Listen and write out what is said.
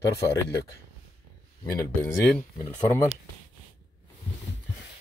ترفع رجلك من البنزين من الفرمل.